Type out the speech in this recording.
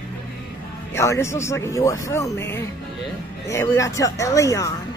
Yo, this looks like a UFO, man. Yeah? Yeah, we got to tell Elion.